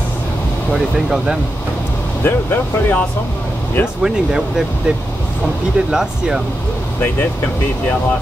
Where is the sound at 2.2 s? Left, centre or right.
Left.